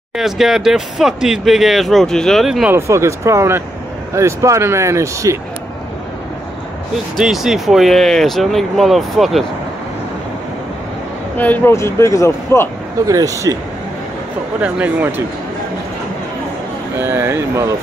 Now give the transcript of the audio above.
Ass goddamn, fuck these big ass roaches, yo. These motherfuckers crawling like Spider-Man and shit. This DC for your ass, yo, niggas motherfuckers. Man, these roaches big as a fuck. Look at that shit. Fuck, what that nigga went to? Man, these motherfuckers.